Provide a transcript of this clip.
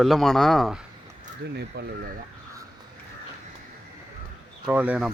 வெள்ளமானா? இது நேபாளில் உள்ளதான். பரவாயில்லையே, நான்.